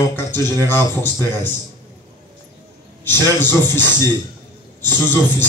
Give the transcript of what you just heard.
Quartier général force terrestre. Chers officiers, sous-officiers,